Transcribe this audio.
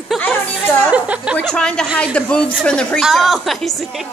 I don't even know. We're trying to hide the boobs from the preacher. Oh, I see.